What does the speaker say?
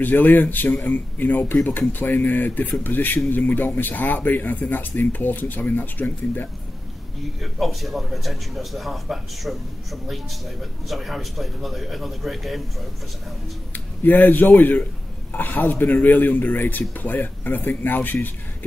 Resilience and you know, people can play in different positions and we don't miss a heartbeat, and I think that's the importance of having that strength in depth. Obviously, a lot of attention goes to the halfbacks from Leeds today, but Zoe Harris played another great game for St Helens. Yeah, Zoe has been a really underrated player, and I think now she's